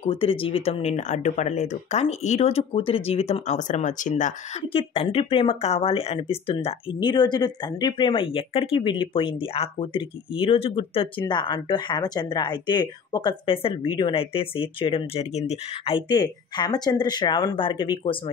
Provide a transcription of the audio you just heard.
కూతురి జీవితం నిన్ను అడ్డుపడలేదు, కానీ ఈరోజు కూతురి జీవితం అవసరం వచ్చిందా? కూతురికి తండ్రి ప్రేమ కావాలి అనిపిస్తుందా? ఇన్ని రోజులు తండ్రి ప్రేమ ఎక్కడికి వెళ్ళిపోయింది? ఆ కూతురికి ఈ రోజు గుర్తొచ్చిందా అంటూ హేమచంద్ర అయితే ఒక స్పెషల్ వీడియోనైతే షేర్ చేయడం జరిగింది. అయితే హేమచంద్ర శ్రావణ్ భార్గవి కోసం.